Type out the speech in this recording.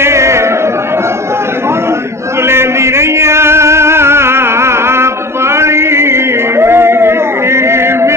ڳلیندی رہی آں، پاݨی۔